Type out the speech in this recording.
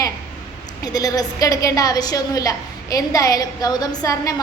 ഇതിൽ റിസ്ക് എടുക്കേണ്ട ആവശ്യമൊന്നുമില്ല. എന്തായാലും ഗൗതം സാറിനെ.